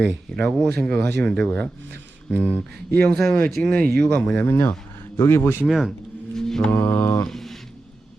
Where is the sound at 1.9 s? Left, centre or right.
Left.